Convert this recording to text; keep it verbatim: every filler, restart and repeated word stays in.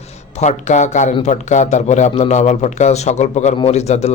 ফটকা, কারেন্ট ফটকা, তারপরে আপনার নর্মাল ফটকা, সকল প্রকার মরিচ যাদের।